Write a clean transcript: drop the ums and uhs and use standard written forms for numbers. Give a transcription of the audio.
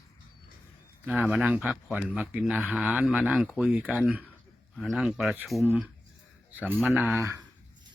น่ามานั่งพักผ่อนมากินอาหารมานั่งคุยกัน มานั่งประชุม สัมมนา